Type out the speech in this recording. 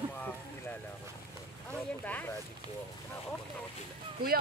Mga kakilala ko dito. Oh, yan ba? Project po ako. Pinapapunta ko sila. Kuya.